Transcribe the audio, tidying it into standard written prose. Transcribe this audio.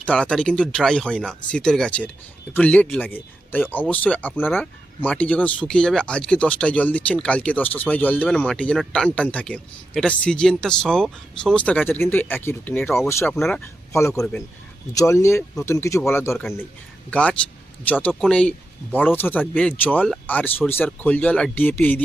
তাড়াতাড়ি কিন্তু ড্রাই হয় না, শীতের গাছের একটু লেট লাগে। তাই অবশ্যই আপনারা মাটি যখন শুকিয়ে যাবে, আজকে 10টায় জল দিচ্ছেন, কালকে 10টার সময় জল দেবেন, মাটি যেন টান টান থাকে। এটা সিজেন্তা সহ সমস্ত গাছের কিন্তু একই রুটিন, এটা অবশ্যই আপনারা ফলো করবেন। জল নিয়ে নতুন কিছু বলার দরকার নেই। গাছ যতক্ষণ এই বড় হতে থাকবে, জল আর সরিষার খোল জল আর ডিএপি এই দিয়ে।